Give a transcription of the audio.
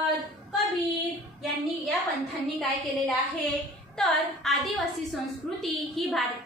कबीर यांनी या पंथांनी काय केलेलं आहे? तर आदिवासी संस्कृती ही भारतीय.